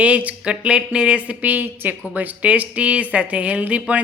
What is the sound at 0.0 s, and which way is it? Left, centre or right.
Speech, centre.